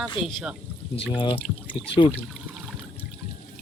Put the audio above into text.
মাছ এইসব। যা, কিচ্ছু উঠে।